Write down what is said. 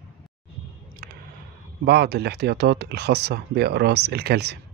بعض الاحتياطات الخاصة بأقراص الكالسيوم.